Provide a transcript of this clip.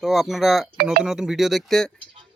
তো আপনারা নতুন নতুন ভিডিও দেখতে।